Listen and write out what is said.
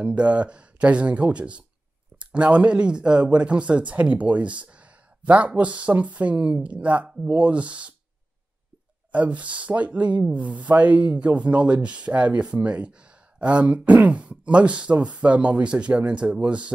And Chasing Cultures. Now, admittedly, when it comes to the Teddy Boys, that was something that was a slightly vague of knowledge area for me. Most of my research going into it was